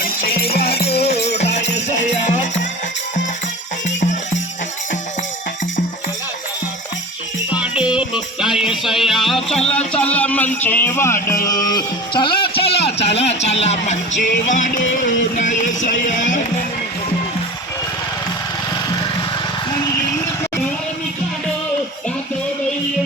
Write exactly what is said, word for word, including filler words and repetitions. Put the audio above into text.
మంచివాడు నా యేసయ్య. వాడు నా యేసయ్య చాలా చాలా మంచివాడు, చాలా చాలా చాలా చాలా మంచివాడు నా యేసయ్య. నన్ను ఎన్నుకోని కాడు నా తోడై.